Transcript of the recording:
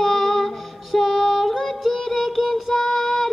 Zor gutxirekin.